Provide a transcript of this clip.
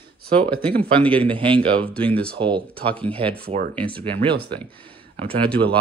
So I think I'm finally getting the hang of doing this whole talking head for Instagram Reels thing. I'm trying to do a lot.